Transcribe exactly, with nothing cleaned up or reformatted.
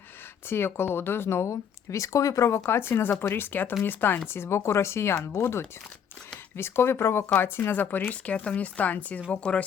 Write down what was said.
Цією колодою знову. Військові провокації на Запорізькій атомній станції з боку росіян будуть? Військові провокації на Запорізькій атомній станції з боку.